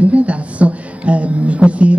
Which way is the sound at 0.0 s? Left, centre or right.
Right.